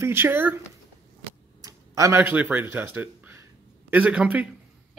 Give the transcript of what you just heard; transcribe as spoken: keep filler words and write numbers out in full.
Chair? I'm actually afraid to test it. Is it comfy?